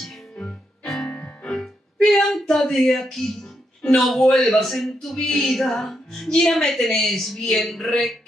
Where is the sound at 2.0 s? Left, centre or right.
Centre.